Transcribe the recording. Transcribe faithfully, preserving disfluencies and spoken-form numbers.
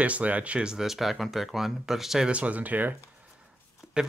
Obviously, I'd choose this pack one, pick one, but say this wasn't here. If